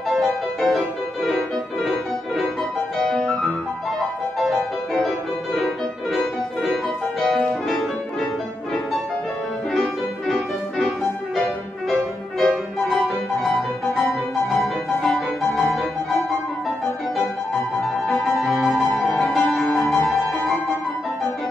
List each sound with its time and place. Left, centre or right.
0.2 s music: centre
3.0 s music: centre
7.2 s music: centre
9.7 s music: centre
17.7 s music: centre